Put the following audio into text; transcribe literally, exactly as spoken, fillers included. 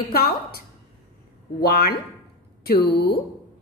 Count. One, two,